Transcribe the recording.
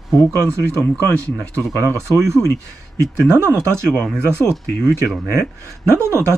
傍観する人、無関心な人とかなんかそういう風に言って7の立場を目指そうって言うけどね、7の立